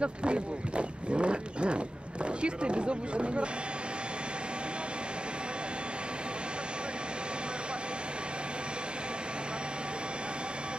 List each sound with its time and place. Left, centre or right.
0.0 s speech: right